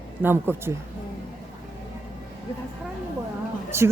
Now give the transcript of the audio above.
나무 껍질. 이게 다 살아있는 거야. 지금.